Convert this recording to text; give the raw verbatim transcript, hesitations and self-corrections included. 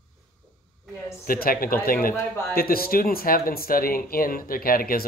Yes. The technical thing that, that the students have been studying in their catechism.